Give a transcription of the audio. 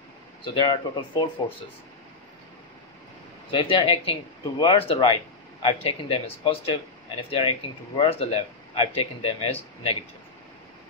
So there are total 4 forces. So if they are acting towards the right, I've taken them as positive, and if they are acting towards the left, I've taken them as negative.